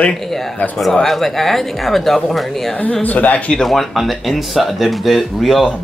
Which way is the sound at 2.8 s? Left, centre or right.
Left.